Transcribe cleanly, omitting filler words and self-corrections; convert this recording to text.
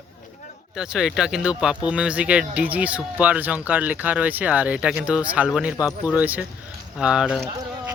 দেখতে পাচ্ছ এটা কিন্তু পাপ্পু মিউজিকের ডিজি সুপার ঝঙ্কার লেখা রয়েছে। আর এটা কিন্তু শালবনির পাপ্পু রয়েছে। আর।